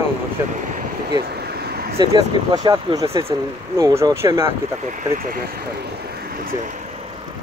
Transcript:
Вообще там, офигеть. Все детские площадки уже с этим, ну, уже вообще мягкие такое покрытие, знаешь, эти.